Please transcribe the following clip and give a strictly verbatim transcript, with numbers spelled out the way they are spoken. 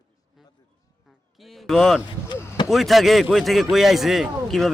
বোন কই থাকে, কই থেকে কই আইছে, কিভাবে?